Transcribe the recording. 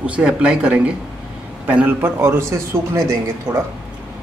उसे अप्लाई करेंगे पैनल पर और उसे सूखने देंगे थोड़ा।